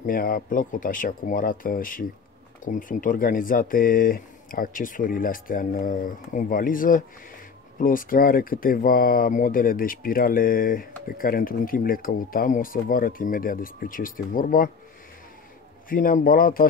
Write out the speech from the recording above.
Mi-a plăcut așa cum arată și cum sunt organizate accesoriile astea în valiză. Plus că are câteva modele de spirale pe care într-un timp le căutam. O să vă arăt imediat despre ce este vorba. Vine ambalat.